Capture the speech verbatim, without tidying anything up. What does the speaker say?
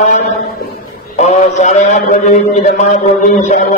और साढ़े आठ बजे की जमात होगी इंशाअल्लाह।